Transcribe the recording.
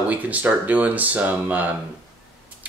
We can start doing some